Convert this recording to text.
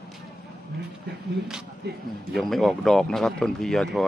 ยังไม่ออกดอกนะครับ ต้นพญาทอ